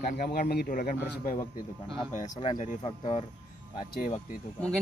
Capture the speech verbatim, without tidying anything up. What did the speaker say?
Kan kamu kan mengidolakan Persebaya waktu itu kan. Apa ya, selain dari faktor Pak C waktu itu kan? Mungkin.